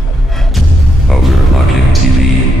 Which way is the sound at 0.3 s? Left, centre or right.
Centre.